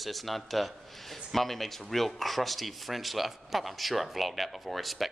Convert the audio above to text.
It's not, Mommy makes a real crusty French. I'm sure I've vlogged that before. It's